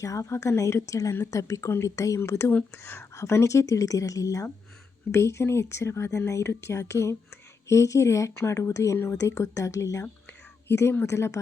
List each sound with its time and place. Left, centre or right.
0.0 s a woman's voice: left
5.1 s speech: left
10.7 s speech: left